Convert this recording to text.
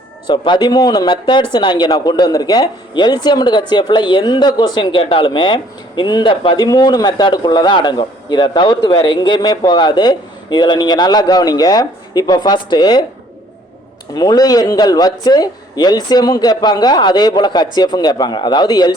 So 13 methods நான் இங்கே கொண்டு வந்திருக்கேன். எல்சிஎம் அண்ட் ஹெச்சிஎஃப்ல எந்த கொஸ்டின் கேட்டாலுமே இந்த 13 மெத்தடுக்குள்ளே தான் அடங்கும். இதை தவிர்த்து வேறு எங்கேயுமே போகாது. இதில் நீங்கள் நல்லா கவனிங்க. இப்போ ஃபஸ்ட்டு முழு எண்கள் வச்சு எல்சிஎம்மும் கேட்பாங்க, அதே போல் ஹெச்சிஎஃப்பும் கேட்பாங்க. அதாவது.